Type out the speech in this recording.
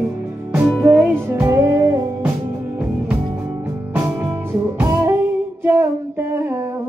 Embrace the rain. So I jumped the house.